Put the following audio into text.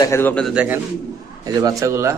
দেখা দেবো আপনাদের, দেখেন এই যে বাচ্চাগুলা।